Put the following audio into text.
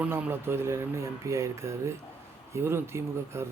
திருவண்ணாமலை தொகுதியில் நின்று எம்பி ஆகியிருக்காரு. இவரும் திமுக காரர்.